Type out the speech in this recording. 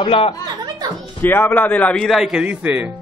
Habla de la vida y que dice: